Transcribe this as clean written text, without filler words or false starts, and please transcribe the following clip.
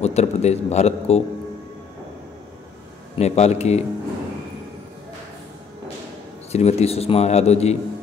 उत्तर प्रदेश, भारत को नेपाल की श्रीमती सुषमा यादव जी।